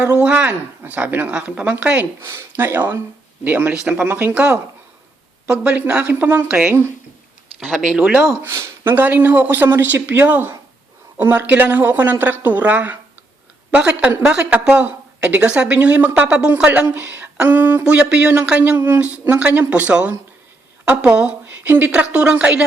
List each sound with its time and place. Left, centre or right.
0.1 s speech: centre
2.2 s speech: right; by 6.7 s centre
7.8 s a woman's voice: centre
8.4 s a woman's voice: right
17.8 s a woman's voice: centre
18.6 s a woman's voice: right